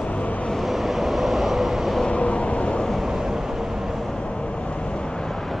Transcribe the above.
(no speech)